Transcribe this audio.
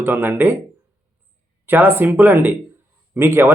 జరుగుతుందండి. చాలా సింపుల్ అండి. మీకు ఎవరి